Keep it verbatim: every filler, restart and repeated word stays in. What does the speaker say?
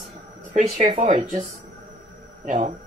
It's pretty straightforward. Just, you know,